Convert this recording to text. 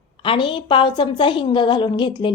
आणि पाव चमचा हिंग घालून घेतलेली.